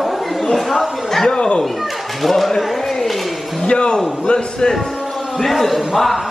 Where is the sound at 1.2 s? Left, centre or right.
Left.